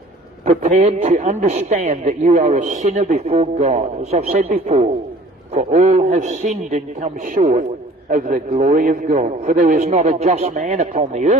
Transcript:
Prepared to understand that you are a sinner before God. As I've said before, for all have sinned and come short of the glory of God. For there is not a just man upon the earth.